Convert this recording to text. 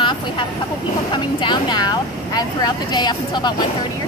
Off. We have a couple people coming down now, and throughout the day up until about 1:30 or